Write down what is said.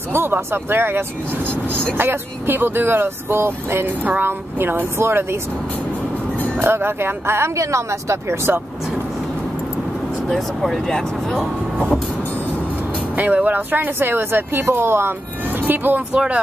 School bus up there. I guess people do go to school in around, you know, in Florida. These. Okay, I'm getting all messed up here. So there's the Port of Jacksonville. Anyway, what I was trying to say was that people in Florida